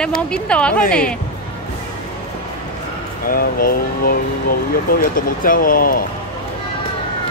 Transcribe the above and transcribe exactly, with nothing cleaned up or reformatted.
你望邊度啊，Connie？係啊，冇冇冇有個有獨木舟喎。